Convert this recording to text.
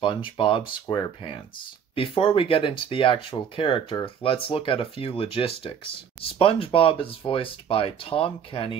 SpongeBob SquarePants. Before we get into the actual character, let's look at a few logistics. SpongeBob is voiced by Tom Kenny.